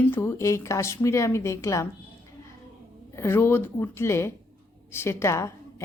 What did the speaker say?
কিন্তু এই কাশ্মীরে আমি দেখলাম রোদ উঠলে সেটা।